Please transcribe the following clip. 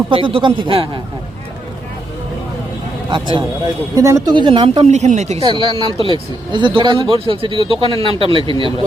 ফুটপাতের দোকান থেকে? হ্যাঁ হ্যাঁ হ্যাঁ। আচ্ছা, কিন্তু এখানে তো কিছু নাম টাম লিখেন নাই তো কিছু? নাম তো লিখছি। এই যে দোকান বরিশাল সিটি দোকানের নাম টাম লিখিনি আমরা।